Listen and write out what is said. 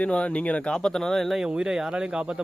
நீங்க என்னை காப்பாத்தினாதான் எல்லாம் என் உயிரை யாராலையும் காப்பாற்ற.